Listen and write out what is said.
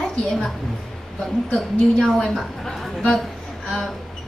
Gì em ạ, vẫn cực như nhau em ạ. Vâng.